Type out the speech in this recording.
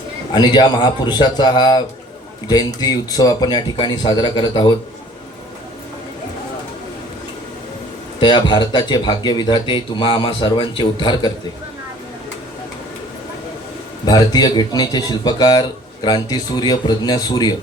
आणि ज्या महापुरुषाचा हा जयंती उत्सव आपण या ठिकाणी साजरा करत आहोत, त्या भारताचे भाग्यविधाते, तुम्हा आम्हा सर्वांचे उद्धार करते, भारतीय घटनेचे शिल्पकार, क्रांतीसूर्य, प्रज्ञासूर्य.